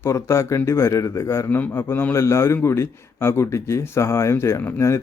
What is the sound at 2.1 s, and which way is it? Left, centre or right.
Speech, left.